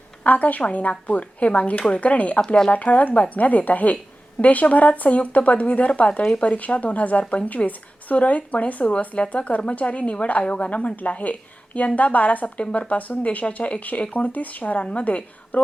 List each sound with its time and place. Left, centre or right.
0.3 s a woman's voice: left
6.6 s a woman's voice: left